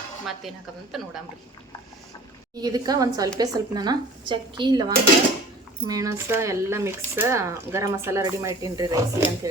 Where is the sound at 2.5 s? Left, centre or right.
Centre.